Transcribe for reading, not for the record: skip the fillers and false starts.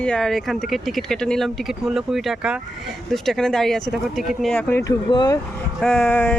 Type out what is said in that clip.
আর এখান থেকে টিকিট কেটে নিলাম, টিকিট মূল্য 20 টাকা। দুষ্ট এখানে দাঁড়িয়ে আছে, তখন টিকিট নিয়ে এখনই ঢুকবো।